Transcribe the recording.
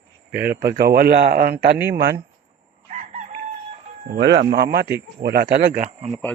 Pero pagka wala ang taniman, wala mga kamatik, wala talaga. Ano pa?